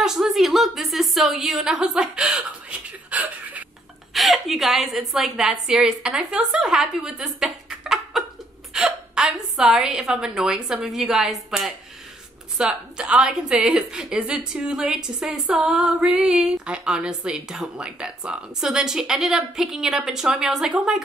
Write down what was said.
Gosh, Lizzie, look, this is so you. And I was like, oh my God. You guys, it's like that serious. And I feel so happy with this background. I'm sorry if I'm annoying some of you guys, but so all I can say is, is it too late to say sorry? I honestly don't like that song. So then she ended up picking it up and showing me. I was like, oh my